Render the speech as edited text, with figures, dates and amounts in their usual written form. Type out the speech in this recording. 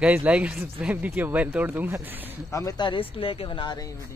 Guys like and subscribe नहीं किया mobile तोड़ दूंगा। हम इतना रिस्क लेके बना रहे हैं वीडियो।